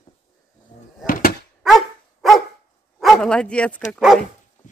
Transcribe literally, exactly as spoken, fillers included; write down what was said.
Молодец какой.